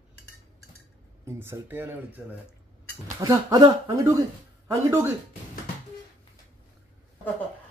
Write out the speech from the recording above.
Insult ചെയ്യാനാ വിളിച്ചല്ലേ? അതാ അതാ, അങ്ങോട്ട് നോക്ക്, അങ്ങോട്ട് നോക്ക്.